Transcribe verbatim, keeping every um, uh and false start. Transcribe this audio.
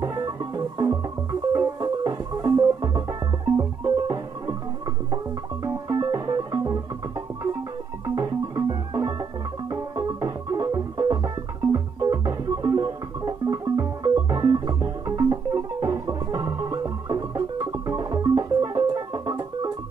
(no speech)